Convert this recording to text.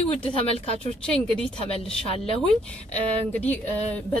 ውድ ተመልካቾቼ፣ እንግዲህ ተመልሻለሁኝ። እንግዲህ።